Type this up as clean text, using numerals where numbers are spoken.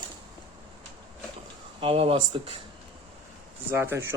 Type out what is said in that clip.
Hava bastık. Zaten şu